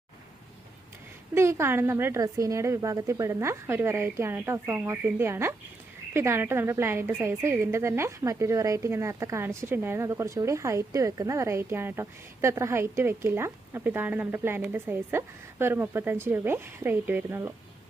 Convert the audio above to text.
ഇത് ഈ കാണുന്ന നമ്മുടെ ഡ്രസ്സീനയുടെ വിഭാഗത്തിൽ പെടുന്ന ഒരു വെറൈറ്റിയാണ് കേട്ടോ. സോങ് ഓഫ് ഇന്ത്യ ആണ്. അപ്പോൾ ഇതാണ് കേട്ടോ നമ്മുടെ പ്ലാന്റിന്റെ സൈസ്. ഇതിന്റെ തന്നെ മറ്റൊരു വെറൈറ്റി ഞാൻ നേരത്തെ കാണിച്ചിട്ടുണ്ടായിരുന്നു. അത് കുറച്ചുകൂടി ഹൈറ്റ് വെക്കുന്ന വെറൈറ്റിയാണ് കേട്ടോ. ഇതത്ര ഹൈറ്റ് വെക്കില്ല. അപ്പോൾ ഇതാണ് നമ്മുടെ പ്ലാന്റിന്റെ സൈസ്. വെറും 35 രൂപയെ റേറ്റ് വരുന്നുള്ളൂ.